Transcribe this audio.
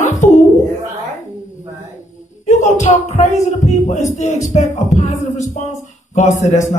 Fool. You gonna talk crazy to people and still expect a positive response? God said that's not.